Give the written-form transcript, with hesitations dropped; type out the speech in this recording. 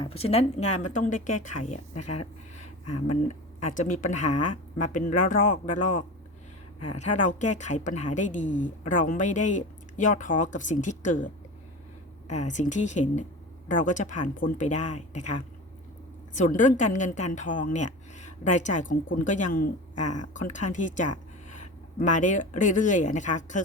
เพราะฉะนั้นงานมันต้องได้แก้ไขนะคะ มันอาจจะมีปัญหามาเป็นระลอกระลอก ถ้าเราแก้ไขปัญหาได้ดี เราไม่ได้ย่อท้อกับสิ่งที่เกิด สิ่งที่เห็นเราก็จะผ่านพ้นไปได้นะคะ ส่วนเรื่องการเงินการทองเนี่ย รายจ่ายของคุณก็ยัง ค่อนข้างที่จะ มาได้เรื่อยๆนะคะ